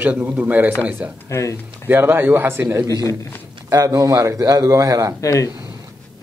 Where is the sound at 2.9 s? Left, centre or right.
Left.